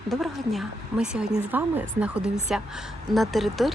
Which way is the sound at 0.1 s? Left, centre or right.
Centre.